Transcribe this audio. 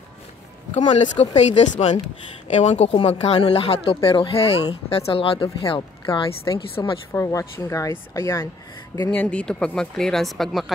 Come on, let's go pay this one. Ewan ko kung magkano lahat to, pero hey, that's a lot of help, guys. Thank you so much for watching, guys. Ayan, ganyan dito pag mag-clearance, pag maka